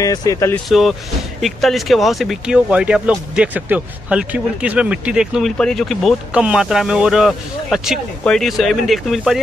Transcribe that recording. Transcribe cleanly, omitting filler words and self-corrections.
4741 के भाव से बिकी हो। क्वालिटी आप लोग देख सकते हो, हल्की फुल्की इसमें मिट्टी देखने को मिल पा रही है जो कि बहुत कम मात्रा में, और अच्छी क्वालिटी सोयाबीन देखने को मिल पा रही है।